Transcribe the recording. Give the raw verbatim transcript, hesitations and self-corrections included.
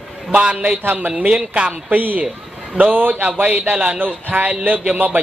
បានន័យថាមិនមានកម្មពៀដោយអ្វីដែលអនុថែលើកយកមក។